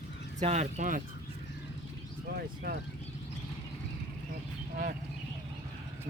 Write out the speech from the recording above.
4, 5, 6, 7, 8।